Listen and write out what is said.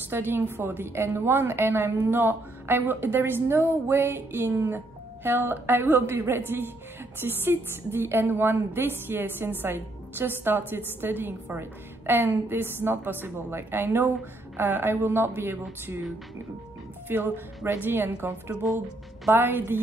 Studying for the N1, and there is no way in hell I will be ready to sit the N1 this year since I just started studying for it, and this is not possible. Like, I know I will not be able to feel ready and comfortable by the